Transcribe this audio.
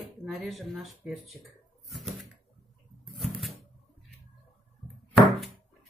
Нарежем наш перчик.